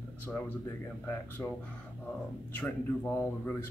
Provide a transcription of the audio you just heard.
So that was a big impact. So Trent and Duval were really